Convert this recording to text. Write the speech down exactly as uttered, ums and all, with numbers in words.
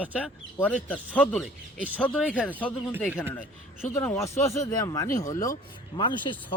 করে তার সদরে, এই সদর এখানে, সদর কিন্তু এখানে নয়। সুতরাং ওয়াসওয়াসা দেওয়া মানে হলো মানুষের।